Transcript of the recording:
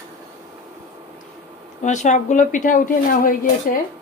আমার সবগুলো পিঠা উঠিয়ে নেওয়া হয়ে গিয়েছে।